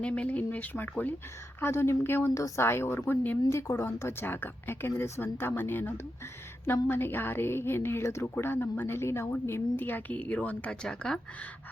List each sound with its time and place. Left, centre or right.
0.0 s speech: centre
4.9 s speech: left
10.8 s speech: centre